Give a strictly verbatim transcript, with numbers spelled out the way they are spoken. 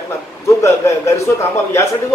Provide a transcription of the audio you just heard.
जो गैरसोय थांबावी यासाठी जो.